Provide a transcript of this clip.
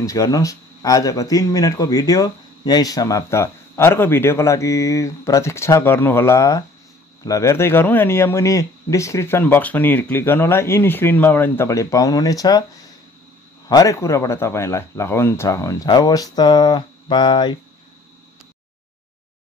गर्नुहोस्। आजको 3 मिनटको भिडियो यहीँ समाप्त। अर्को भिडियोको लागि प्रतीक्षा गर्नुहोला। ल हेर्दै गरौँ। अनि यहाँ मुनि डिस्क्रिप्सन बक्स पनि क्लिक गर्नुहोला। इन स्क्रिनमा पनि तपाईँले पाउनुहुनेछ हरेक कुराबाट तपाईँलाई। ल हुन्छ हुन्छ, हवस् त, बाई।